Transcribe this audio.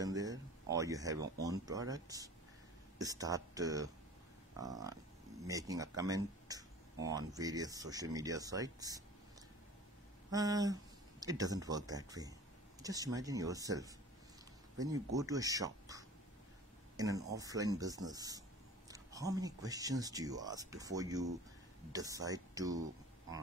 And there, or you have your own products, start making a comment on various social media sites. It doesn't work that way. Just imagine yourself when you go to a shop in an offline business, how many questions do you ask before you decide to